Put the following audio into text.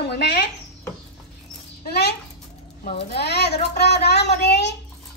មួយម៉ែណាមើលដែរទៅរកក្រដល់មកđi.